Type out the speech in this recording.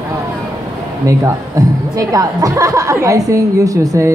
Makeup. Makeup. Okay. I think you should say.